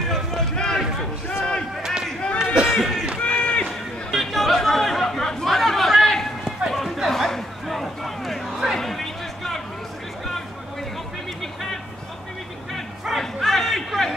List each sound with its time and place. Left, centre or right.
0.1 s run: centre
1.8 s run: centre
2.3 s a sound: centre
2.7 s run: centre
3.2 s run: left
3.6 s chatter: centre
6.7 s a sound: centre
13.2 s chatter: centre